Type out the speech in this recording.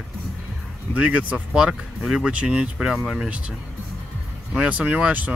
Двигаться в парк, либо чинить прямо на месте. Но я сомневаюсь, что